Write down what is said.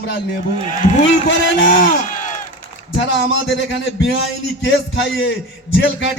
আমরা নেব। ভুল করে না। যারা আমাদের এখানে বেআইনি কেস খাইয়ে জেল কাটিয়ে।